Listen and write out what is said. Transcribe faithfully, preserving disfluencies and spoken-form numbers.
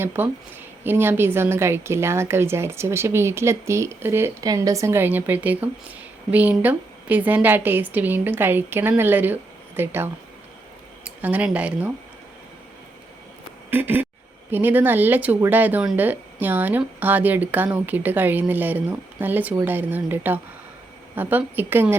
അപ്പം ഇനി ഞാൻ പിസ്സ ഒന്നും കഴിക്കില്ല എന്നൊക്കെ വിചാരിച്ചു. പക്ഷേ വീട്ടിലെത്തി ഒരു രണ്ട് ദിവസം കഴിഞ്ഞപ്പോഴത്തേക്കും വീണ്ടും പിസ്സേന്റെ ആ ടേസ്റ്റ് വീണ്ടും കഴിക്കണം എന്നുള്ളൊരു ഇത് കേട്ടോ, അങ്ങനെ ഉണ്ടായിരുന്നു. പിന്നെ ഇത് നല്ല ചൂടായതുകൊണ്ട് ഞാനും ആദ്യം എടുക്കാൻ നോക്കിയിട്ട് കഴിയുന്നില്ലായിരുന്നു, നല്ല ചൂടായിരുന്നു കേട്ടോ. അപ്പം ഇക്ക ഇങ്ങനെ.